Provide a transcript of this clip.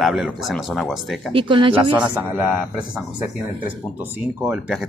Lo que es en la zona huasteca. ¿Y con las La presa San José tiene el 3.5, el peaje.